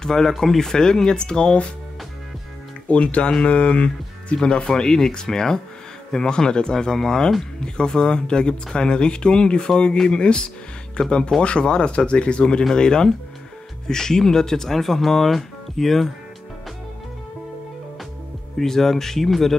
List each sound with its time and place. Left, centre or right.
0.0 s speech: centre
2.9 s speech: left
4.4 s speech: centre
18.6 s speech: centre